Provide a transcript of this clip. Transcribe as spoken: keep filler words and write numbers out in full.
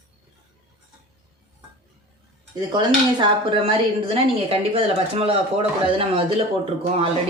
இது குழந்தைங்க சாப்பிட்ற மாதிரி இருந்ததுன்னா நீங்கள் கண்டிப்பாக அதில் பச்சை மிளகா போடக்கூடாது. நம்ம அதில் போட்டிருக்கோம் ஆல்ரெடி.